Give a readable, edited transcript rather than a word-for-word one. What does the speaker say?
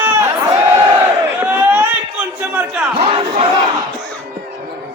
এই কোন সে মার্কা?